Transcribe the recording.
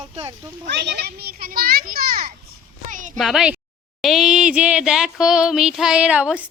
বাবা, এই যে দেখো মিঠাইয়ের অবস্থা।